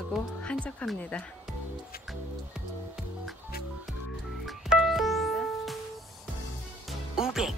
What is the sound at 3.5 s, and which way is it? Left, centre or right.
Music, left.